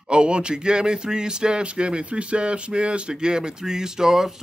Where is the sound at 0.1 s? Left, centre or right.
Right.